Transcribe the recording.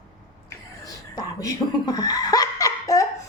ตาไป